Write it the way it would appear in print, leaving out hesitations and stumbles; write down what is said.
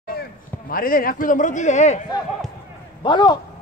Мари, де, някой да мръдни, бе! Вало!